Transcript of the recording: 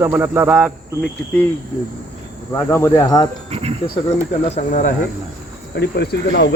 मनातला राग, तुम्ही किती रागामध्ये आहात, ते सगळं मी त्यांना सांगणार आहे आणि परिस्थिती त्यांना अवगत.